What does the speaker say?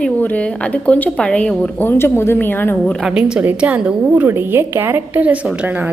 ஊர், அது கொஞ்சம் பழைய ஊர், கொஞ்சம் முதுமையான ஊர் அப்படின்னு சொல்லிட்டு அந்த ஊருடைய கேரக்டரை சொல்கிறனால.